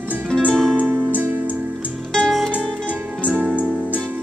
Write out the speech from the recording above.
(no speech)